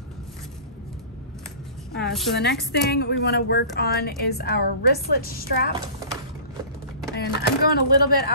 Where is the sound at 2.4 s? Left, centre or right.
Left.